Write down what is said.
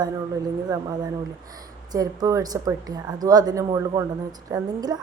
സമാധാനമുള്ളൂ, ഇല്ലെങ്കിൽ സമാധാനമില്ല. ചെരുപ്പ് മേടിച്ച പെട്ടിയാണ്, അതും അതിന്റെ മുകളിൽ കൊണ്ടുവന്ന് വെച്ചിട്ട് എന്തെങ്കിലും.